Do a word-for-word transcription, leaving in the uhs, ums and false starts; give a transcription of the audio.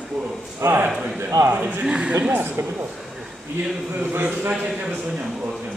По А, ретро йде. а, Потім вже будь ласка, будь ласка. І в, в результаті яке ви звання отримали?